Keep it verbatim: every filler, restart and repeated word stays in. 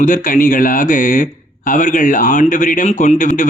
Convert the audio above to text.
முதற்கனிகளாக அவர்கள் ஆண்டவரிடம் கொண்டு.